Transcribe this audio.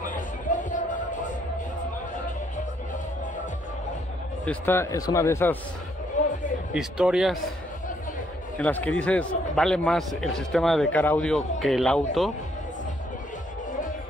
Esta es una de esas historias en las que dices, vale más el sistema de car audio que el auto.